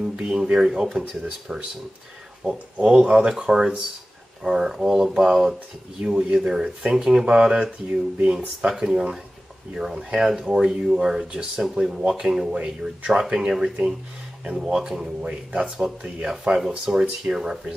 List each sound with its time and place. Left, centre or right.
0.1 s speech: centre
2.4 s speech: centre
3.1 s speech: centre
8.5 s speech: centre
12.3 s speech: centre
12.5 s speech: right
15.2 s speech: right
16.4 s speech: centre